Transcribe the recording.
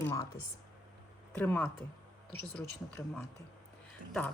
Триматись. Тримати. Дуже зручно тримати. Так.